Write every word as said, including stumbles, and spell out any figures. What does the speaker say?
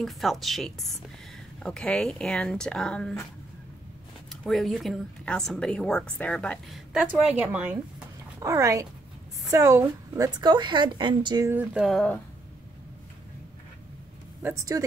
Felt sheets. Okay, and um, well, you can ask somebody who works there, but that's where I get mine. All right, so let's go ahead and do the, let's do the